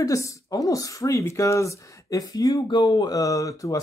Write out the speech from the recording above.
This almost free, because if you go to a